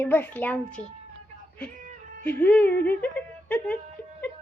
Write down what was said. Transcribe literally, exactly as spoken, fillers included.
बसले आमची.